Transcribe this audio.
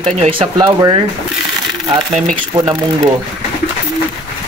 Kita nyo, isa flower at may mix po na munggo.